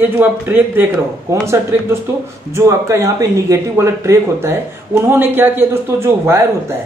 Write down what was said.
ये जो आप ट्रैक देख रहे हो, कौन सा ट्रैक दोस्तों, जो आपका यहाँ पे निगेटिव वाला ट्रैक होता है, उन्होंने क्या किया दोस्तों, जो वायर होता है।